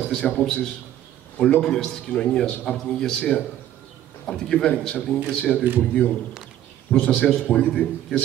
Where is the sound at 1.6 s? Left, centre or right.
Centre.